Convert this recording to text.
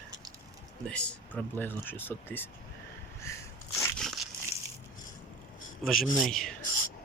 Десь приблизно 600 тисяч. Вижимний.